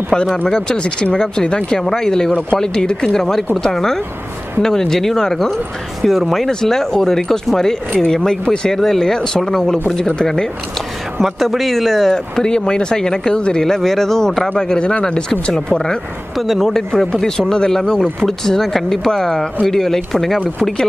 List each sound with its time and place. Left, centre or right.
0.5 s speech: centre
11.3 s speech: centre
14.6 s speech: left
16.3 s speech: centre
16.9 s speech: centre